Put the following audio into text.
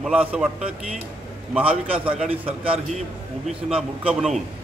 मला असं वाटतं की महाविकास आघाडी सरकार ही ओबीसीना मूर्ख बनवून.